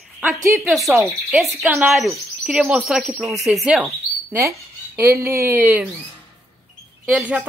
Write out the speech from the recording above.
Aqui, pessoal, esse canário, queria mostrar aqui pra vocês, ó, né? Ele já tá